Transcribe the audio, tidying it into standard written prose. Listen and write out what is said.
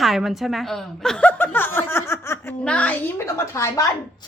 ถ่ายมันใช่ไหม เออไม่ต้องหน้าอย่างนี้ไม่ต้องมาถ่ายบ้าน